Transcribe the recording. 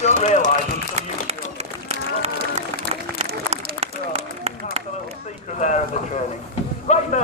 Don't realise until you show them. So, that's a little secret there of the training. Right.